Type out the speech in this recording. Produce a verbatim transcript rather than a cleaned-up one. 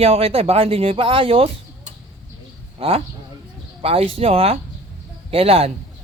Ako kita, eh, baka hindi nyo ipaayos. Ha? Paayos nyo, ha? Kailan?